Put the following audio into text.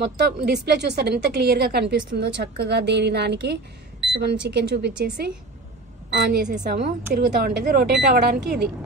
మొత్తం డిస్ప్లే చూస్తారు ఎంత క్లియర్గా కనిపిస్తుందో చక్కగా దేని దానికి. సో మనం చికెన్ చూపించేసి ఆన్ చేసేసాము, తిరుగుతూ ఉంటుంది. రొటేట్ అవ్వడానికి ఇది.